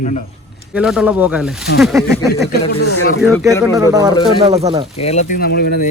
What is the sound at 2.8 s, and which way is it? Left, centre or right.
Speech, left.